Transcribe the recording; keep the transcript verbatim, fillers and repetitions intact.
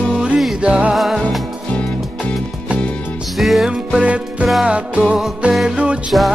Oscuridad. Siempre trato de luchar.